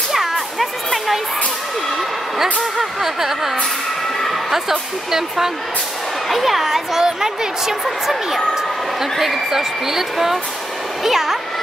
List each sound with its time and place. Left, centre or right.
0.1 s music: centre
2.8 s speech: centre
6.2 s speech: centre
9.2 s speech: centre